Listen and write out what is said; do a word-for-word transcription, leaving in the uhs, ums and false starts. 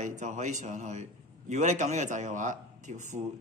就可以上去。如果你撳呢個掣嘅話，條褲。